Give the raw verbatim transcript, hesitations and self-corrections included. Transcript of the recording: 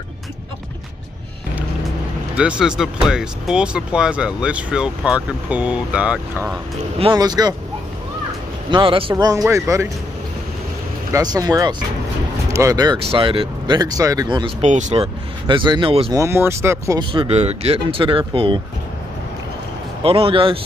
This is the place. Pool supplies at Litchfield Park and Pool dot com. Come on, let's go. No, that's the wrong way, buddy. That's somewhere else. Oh, they're excited. They're excited to go in this pool store, as they know it's one more step closer to getting to their pool. Hold on, guys.